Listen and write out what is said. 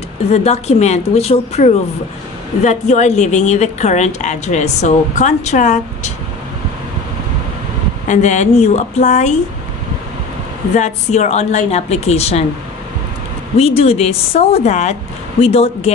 The document which will prove that you are living in the current address. So contract, and then you apply. That's your online application. We do this so that we don't get